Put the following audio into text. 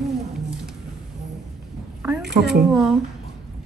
아유, 귀여워.